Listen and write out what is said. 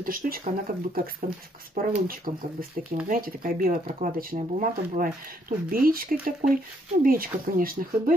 Эта штучка, она как бы как с поролончиком, как бы с таким, знаете, такая белая прокладочная бумага бывает. Тут беечкой такой, ну, беечка, конечно, ХБ.